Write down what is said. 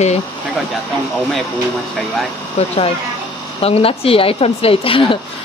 แล้วก็จะต้องเอาแม่ปูมาใส่ไว้ ก็ใช่ ลองนาที I translate.